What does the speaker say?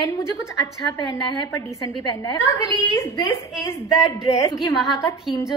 And मुझे कुछ अच्छा पहनना है पर डिसेंट भी पहनना है। तो please this is the dress, क्योंकि वहाँ का थीम जो